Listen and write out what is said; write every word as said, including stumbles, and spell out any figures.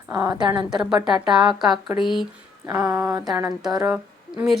त्यानंतर बटाटा, काकडी, त्यानंतर मिर.